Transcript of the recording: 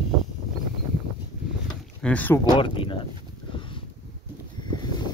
În subordine.